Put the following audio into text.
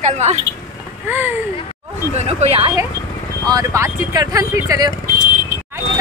कल दोनों कोई आए है और बातचीत करथन, फिर चले।